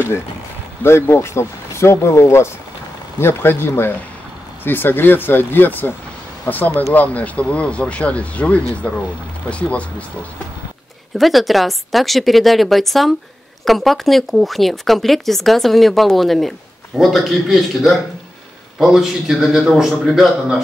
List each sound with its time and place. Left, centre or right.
0.8 s speech: left; by 10.0 s centre
11.1 s speech: centre